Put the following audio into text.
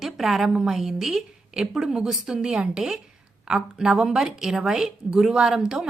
ప్రారంభమైంది. ఎప్పుడు ముగుస్తుంది అంటే నవంబర్ 20 గురువారంతో.